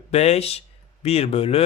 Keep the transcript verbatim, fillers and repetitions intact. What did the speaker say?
beş, bir bölü.